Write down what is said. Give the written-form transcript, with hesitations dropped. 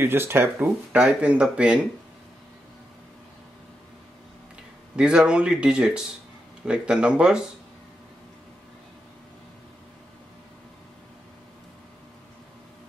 You just have to type in the PIN. These are only digits, like the numbers.